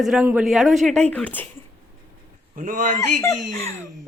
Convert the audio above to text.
বজরংবলী, আর ও সেটাই করছে। হনুমানজি কি।